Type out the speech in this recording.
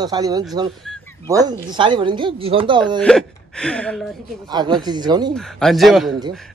साली भने जिस्काउनु भयो, साली भन्ने थियो, जिस्काउनु त अब आगो जिस्काउने। अनि जे। साली भन्थ्यो।